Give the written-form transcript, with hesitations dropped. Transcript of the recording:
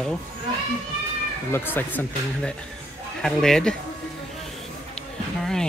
It looks like something that had a lid. All right.